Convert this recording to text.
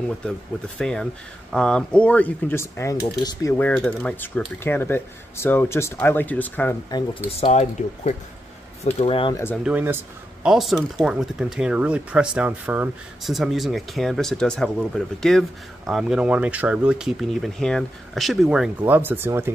With the fan, or you can just angle, but just be aware that it might screw up your can a bit. So I like to just kind of angle to the side and do a quick flick around as I'm doing this. Also important with the container, really press down firm. Since I'm using a canvas, it does have a little bit of a give. I'm going to want to make sure I really keep an even hand. I should be wearing gloves. That's the only thing.